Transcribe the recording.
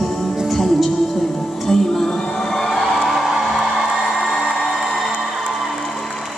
开演唱会，可以吗？